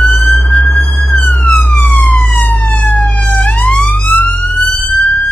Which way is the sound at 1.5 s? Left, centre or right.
Left.